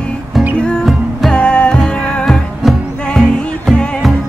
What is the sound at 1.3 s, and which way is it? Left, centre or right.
Music, centre.